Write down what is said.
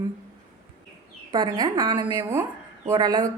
பாருங்கள், நானுமேவும் ஓரளவுக்கு.